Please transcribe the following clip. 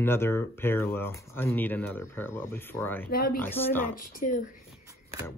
Another parallel. I need another parallel before I That would be color match too. That